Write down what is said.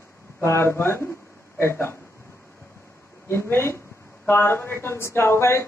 Carbon atom. इनमें carbon atoms क्या होगा, एक।